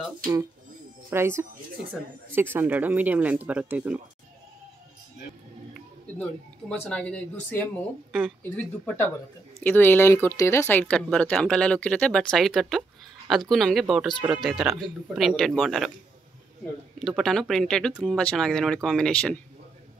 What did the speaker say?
Price? 600. 600, medium length ಬರುತ್ತೆ ಇದನ್ನು. ಇದು ನೋಡಿ, ತುಂಬಾ ಚೆನ್ನಾಗಿದೆ. ಇದು ಸೇಮ್. ಇದು ವಿತ್ ದುಪ್ಪಟ್ಟ ಬರುತ್ತೆ. ಇದು ಎ ಲೈನ್ ಕುರ್ತಿ ಇದೆ, ಸೈಡ್ ಕಟ್ ಬರುತ್ತೆ, ಅಂಬ್ರೆಲಾ ಲುಕ್ ಇರುತ್ತೆ, ಬಟ್ ಸೈಡ್ ಕಟ್ಟು. ಅದಕ್ಕೂ ನಮಗೆ ಬಾರ್ಡರ್ಸ್ ಬರುತ್ತೆ ಈ ಥರ. ಇದು ದುಪ್ಪಟ್ಟ. Printed border. ನೋಡಿ. ದುಪ್ಪಟಾನು ಪ್ರಿಂಟೆಡ್, ತುಂಬ ಚೆನ್ನಾಗಿದೆ ನೋಡಿ ಕಾಂಬಿನೇಷನ್.